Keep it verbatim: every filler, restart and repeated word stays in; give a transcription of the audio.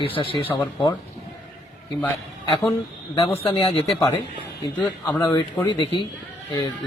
কেসটা শেষ হওয়ার পর কিংবা এখন ব্যবস্থা নেওয়া যেতে পারে, কিন্তু আমরা ওয়েট করি, দেখি। এ,